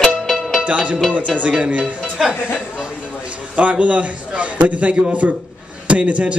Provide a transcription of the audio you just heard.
Dodging bullets as again here. All right, well, I'd like to thank you all for paying attention.